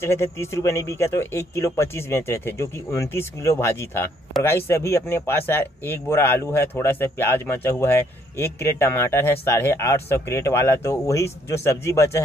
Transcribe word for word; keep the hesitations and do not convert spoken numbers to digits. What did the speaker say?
रहे थे तीस रुपए नहीं बिका तो एक किलो पच्चीस बेच रहे थे, जो कि उनतीस किलो भाजी था। और गाइस अभी अपने पास यार एक बोरा आलू है, थोड़ा सा प्याज बचा हुआ है, एक क्रेट टमाटर है साढ़े आठ सौ क्रेट वाला, तो वही जो सब्जी बचा है।